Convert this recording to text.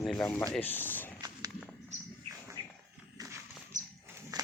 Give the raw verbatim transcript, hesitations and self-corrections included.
Nilang mais.